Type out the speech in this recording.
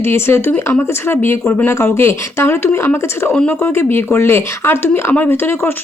দিয়েছিলে তুমি আমাকে ছাড়া বিয়ে করবে না কাউকে, তাহলে তুমি আমাকে ছাড়া অন্য কাউকে বিয়ে করলে, আর তুমি আমার ভেতরে কষ্ট।